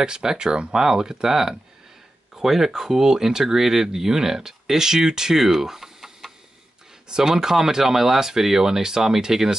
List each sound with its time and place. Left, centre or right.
0.0 s speech: centre
7.1 s speech: centre